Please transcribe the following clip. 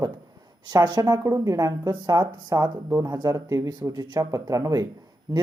शासनाकडून दिनांक 7/7/2023 रोजीच्या पत्रान्वये.